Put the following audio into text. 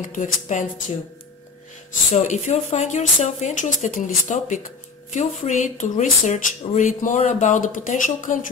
To expand to. So if you find yourself interested in this topic, feel free to research, read more about the potential countries.